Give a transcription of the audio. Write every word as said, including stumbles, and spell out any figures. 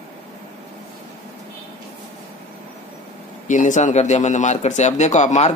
ये निशान कर दिया मैंने मार्कर से। अब देखो आप मार्क।